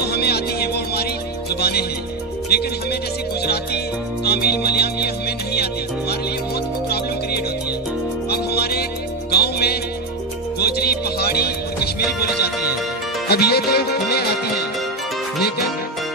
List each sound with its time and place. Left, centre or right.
0.0 s music: left
8.3 s music: left
13.3 s music: left